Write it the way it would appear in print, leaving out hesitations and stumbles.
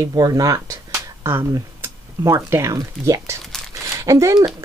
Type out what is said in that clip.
Were not marked down yet. And then